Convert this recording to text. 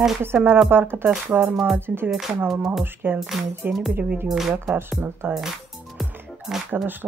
Herkese merhaba arkadaşlar. Magazin TV kanalıma hoş geldiniz. Yeni bir video ile karşınızdayım. Arkadaşlar.